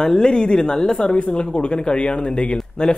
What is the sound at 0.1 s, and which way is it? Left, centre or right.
Speech, left.